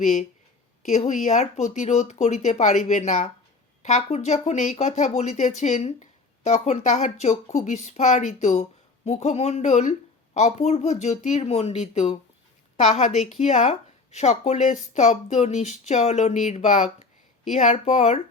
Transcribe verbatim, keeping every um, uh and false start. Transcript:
কেহ ইহার প্রতিরোধ করিতে পারিবে না। ঠাকুর যখন এই কথা বলিতেছেন, তখন তাহার চক্ষু বিস্ফারিত, মুখমণ্ডল অপূর্ব জ্যোতির্মণ্ডিত। তাহা দেখিয়া সকলে স্তব্ধ, নিশ্চল ও নির্বাক। ইহার পর।